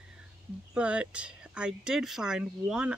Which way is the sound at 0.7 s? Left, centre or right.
Centre.